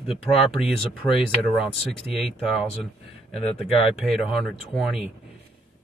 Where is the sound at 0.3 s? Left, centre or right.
Centre.